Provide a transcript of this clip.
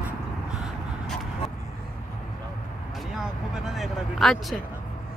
आंखों पे ना देखना। अच्छा।